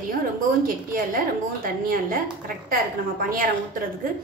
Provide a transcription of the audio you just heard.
ரொம்பவும் கெட்டியாக இல்லை, ரொம்பவும் தண்ணியாக இல்லை, கரெக்டாக இருக்குது நம்ம பணியாரம் ஊற்றுறதுக்கு.